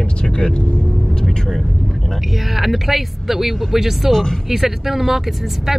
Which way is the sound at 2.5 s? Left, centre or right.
Centre.